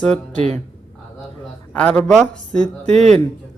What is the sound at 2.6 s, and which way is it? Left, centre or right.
Speech, right.